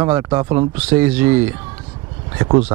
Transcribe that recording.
Então, galera, que eu tava falando pra vocês de recusar.